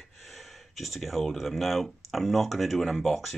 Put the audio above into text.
just to get hold of them. Now, I'm not going to do an unboxing.